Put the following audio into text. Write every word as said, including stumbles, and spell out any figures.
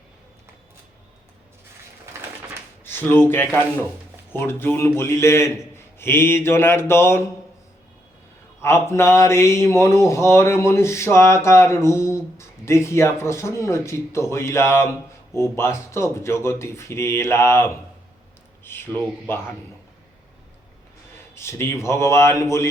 শ্লোক একান্ন। অর্জুন বলিলেন, হে জনার্দন, আপনার এই মনোহর মনুষ্য আকার রূপ দেখিয়া প্রসন্ন চিত্ত হইলাম ও বাস্তব জগতে ফিরে এলাম। শ্লোক বাহান্ন। শ্রী ভগবান বলিলেন।